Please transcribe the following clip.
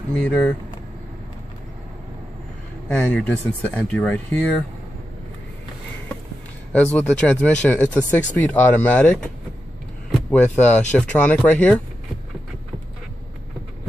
Meter and your distance to empty right here. As with the transmission, it's a 6-speed automatic with Shiftronic right here.